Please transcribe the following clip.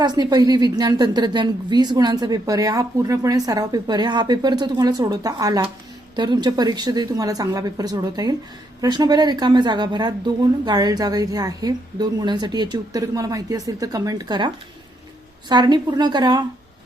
चाचणी पहिली, विज्ञान तंत्रज्ञान, 20 गुणांचा पेपर आहे. हा पूर्णपणे सराव पेपर आहे. हा पेपर जर तुम्हाला सोडवता आला तर तुमच्या परीक्षेतही तुम्हाला चांगला पेपर सोडवता येईल. प्रश्न पहिला, रिकाम्या जागा भरा. दोन गाळेल जागा इथे आहे 2 गुणांसाठी. याची उत्तर तुम्हाला माहिती असेल तर कमेंट करा. सारणी पूर्ण करा.